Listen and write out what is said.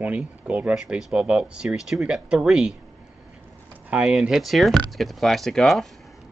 20 Gold Rush Baseball Vault Series 2. We got three high-end hits here. Let's get the plastic off.